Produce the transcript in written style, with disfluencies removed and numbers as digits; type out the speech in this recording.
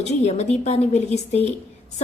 యమదీపాన్ని వెలిగిస్తే.